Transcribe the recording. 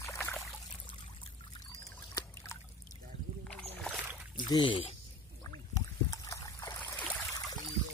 দে।